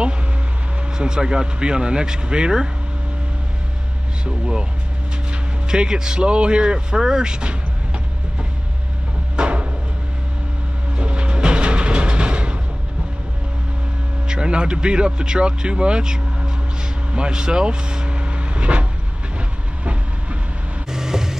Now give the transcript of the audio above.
Since I got to be on an excavator. So we'll take it slow here at first. Try not to beat up the truck too much myself.